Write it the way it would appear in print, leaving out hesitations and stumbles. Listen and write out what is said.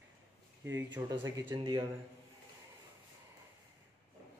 ये एक छोटा सा किचन दिया हुआ है।